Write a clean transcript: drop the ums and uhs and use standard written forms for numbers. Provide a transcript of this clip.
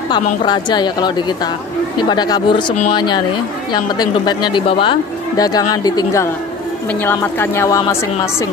Pamong Praja ya kalau di kita. Ini pada kabur semuanya nih. Yang penting dompetnya dibawa, dagangan ditinggal. Menyelamatkan nyawa masing-masing.